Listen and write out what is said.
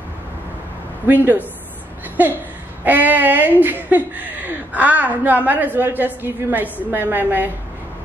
Windows. And no, I might as well just give you my.